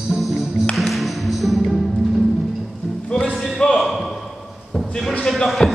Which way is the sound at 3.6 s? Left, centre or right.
Centre.